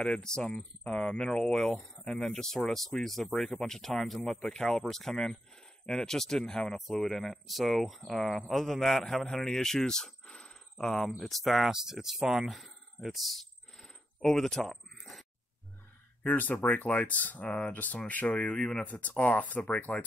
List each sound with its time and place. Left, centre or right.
0.0 s speech: centre
11.7 s a sound: centre
16.2 s speech: left
17.5 s speech: left
18.9 s speech: left